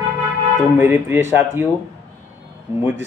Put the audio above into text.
तो मेरे प्रिय साथियों, मुझ।